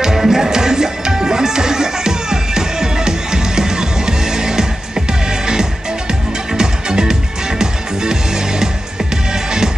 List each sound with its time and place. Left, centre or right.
0.0 s music: centre
6.5 s music: right